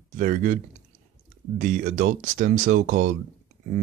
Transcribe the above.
Very good. The adult stem cell called